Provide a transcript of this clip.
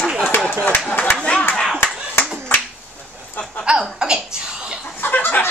Oh, okay.